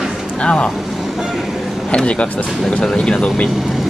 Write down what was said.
Älä. Ensin 12 kun sä ikinä tuu mitään.